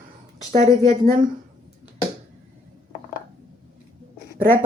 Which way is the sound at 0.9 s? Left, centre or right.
Right.